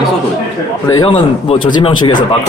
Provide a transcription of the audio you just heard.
써줘. 근데 형은 뭐 조지명식에서 마크.